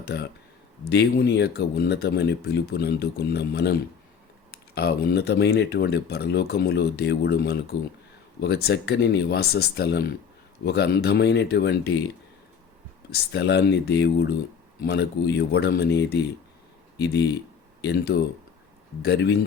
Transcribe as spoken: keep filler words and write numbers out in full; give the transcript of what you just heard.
దేవుని యొక్క ఉన్నతమైన పిలుపునందుకున్న మనం ఆ ఉన్నతమైనటువంటి పరలోకములో దేవుడు మనకు ఒక చక్కని నివాస స్థలం, ఒక అందమైనటువంటి స్థలాన్ని దేవుడు మనకు ఇవ్వడం అనేది ఇది ఎంతో గర్వించ.